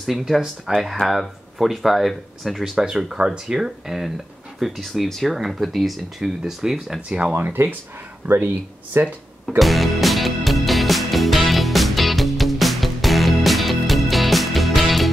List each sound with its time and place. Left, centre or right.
0.7 s speech: centre
1.6 s speech: centre
2.8 s speech: centre
7.1 s speech: right
7.3 s speech: right
8.2 s speech: right
9.0 s speech: right
9.6 s music: centre